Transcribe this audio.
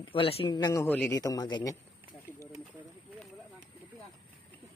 Wala sing nanguhuli dito mga ganyan. Siguro ni pero wala na. Gabi na.